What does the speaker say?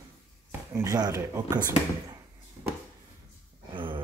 In rare occasioni.